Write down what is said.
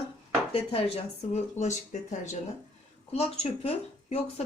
Deterjan, sıvı bulaşık deterjanı. Kulak çöpü yoksa.